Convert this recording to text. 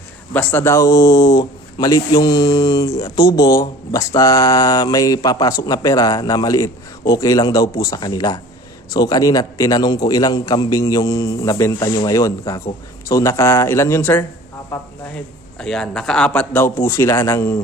Basta daw maliit yung tubo, basta may papasok na pera na maliit, okay lang daw po sa kanila. So kanina tinanong ko ilang kambing yung nabenta nyo ngayon, kako. So naka ilan yun, sir? Apat na head. Ayan, nakaapat daw po sila ng